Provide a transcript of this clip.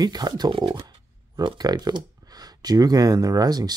Kaito. What up, Kaito? Jugan, the Rising